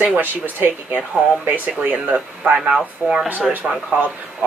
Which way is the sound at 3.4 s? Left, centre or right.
Centre.